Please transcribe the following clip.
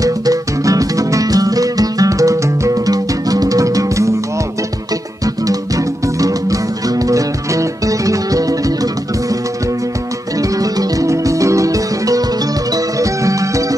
(no speech)